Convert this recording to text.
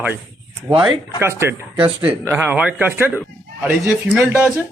হয়। White crested. Crested. হ্যাঁ, white crested. আর এই যে ফিমেলটা আছে?